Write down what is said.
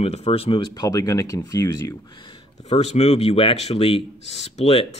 The first move is probably going to confuse you. The first move, you actually split.